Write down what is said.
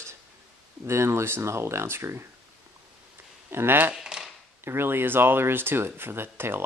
Then loosen the hold down screw. And that really is all there is to it for the tail.